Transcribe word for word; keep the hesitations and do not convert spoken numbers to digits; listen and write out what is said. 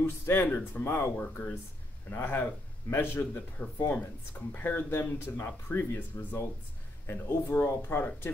Standards for my workers, and I have measured the performance, compared them to my previous results, and overall productivity.